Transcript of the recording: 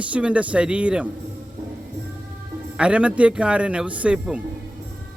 യേശുവിന്റെ ശരീരം അരമത്യക്കാരൻ യൗസേപ്പും.